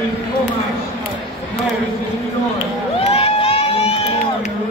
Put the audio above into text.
Thomas, 9 Junior.